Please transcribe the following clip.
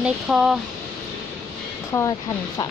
Đây kho thành phẩm.